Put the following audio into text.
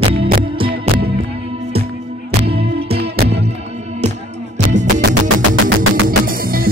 (no speech)